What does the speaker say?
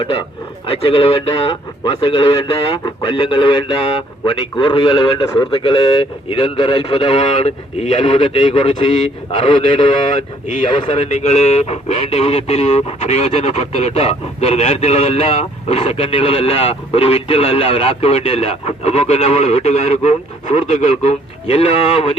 കേട്ടോ. ആഴ്ചകൾ വേണ്ട, മാസങ്ങൾ വേണ്ട, കൊല്ലങ്ങൾ വേണ്ട, മണിക്കൂറുകൾ വേണ്ട. സുഹൃത്തുക്കളെ, ഇതെന്തൊരു അത്ഭുതമാണ്. ഈ അത്ഭുതത്തെ കുറിച്ച് അറിവ് നേടുവാൻ ഈ അവസരം നിങ്ങൾ വേണ്ട വിധത്തിൽ പ്രയോജനപ്പെടുത്തൽ കേട്ടോ. ഇതൊരു നേരത്തുള്ളതല്ല, ഒരു സെക്കൻഡിലുള്ളതല്ല, ഒരു മിനിറ്റുള്ളതല്ല, ഒരാൾക്ക് വേണ്ടിയല്ല. നമുക്ക് നമ്മളെ വീട്ടുകാർക്കും സുഹൃത്തുക്കൾക്കും എല്ലാ.